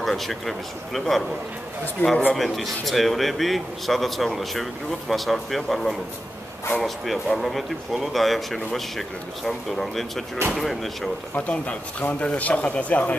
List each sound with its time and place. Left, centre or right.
0.0 s speech: centre
2.0 s a man's voice: left
2.3 s speech: centre
11.3 s speech: left